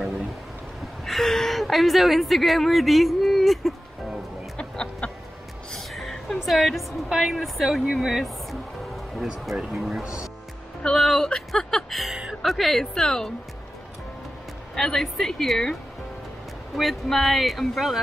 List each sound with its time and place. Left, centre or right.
1.0 s a sound: centre
4.6 s chicken: centre
5.7 s music: centre
6.4 s a woman's voice: centre
10.8 s speech: centre
14.8 s speech: centre